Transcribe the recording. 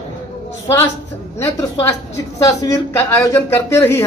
नेत्र स्वास्थ्य चिकित्सा शिविर का आयोजन करते रही है।